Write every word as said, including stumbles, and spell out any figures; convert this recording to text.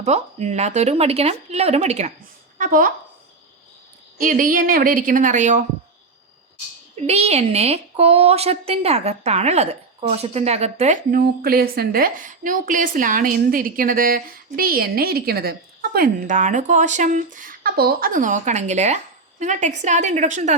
അപ്പോൾ ഇല്ലാത്തവരും പഠിക്കണം, എല്ലാവരും പഠിക്കണം. അപ്പോൾ ഈ D N A എവിടെ ഇരിക്കണമെന്നറിയോ? D N A കോശത്തിൻ്റെ അകത്താണുള്ളത്. കോശത്തിൻ്റെ അകത്ത് ന്യൂക്ലിയസ് ഉണ്ട്. ന്യൂക്ലിയസിലാണ് എന്തിരിക്കണത്? D N A ഇരിക്കണത്. അപ്പോൾ എന്താണ് കോശം? അപ്പോൾ അത് നോക്കണമെങ്കിൽ നിങ്ങൾ ടെക്സ്റ്റിൽ ആദ്യം ഇൻട്രൊഡക്ഷൻ.